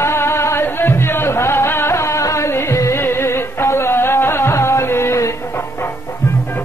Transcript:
Alali.